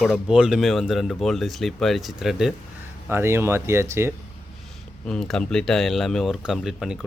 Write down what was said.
போல்டுமே வந்து 2 bolt slip ஆகிடுச்சு thread, அதையும் மாற்றியாச்சு. கம்ப்ளீட்டாக எல்லாமே ஒர்க் கம்ப்ளீட் பண்ணி.